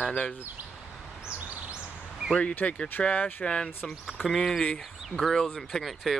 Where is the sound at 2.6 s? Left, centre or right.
Left.